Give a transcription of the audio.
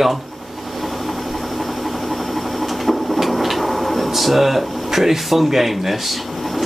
On. It's a pretty fun game, this.